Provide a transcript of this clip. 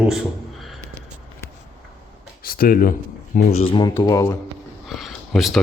Брусу. Стелю ми вже змонтували. Ось так.